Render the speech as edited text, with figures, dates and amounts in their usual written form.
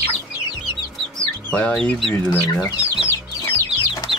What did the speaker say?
Bayağı iyi büyüdüler ya.